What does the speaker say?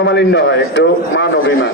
মালিন্য হয়, একটু মান অভিমান।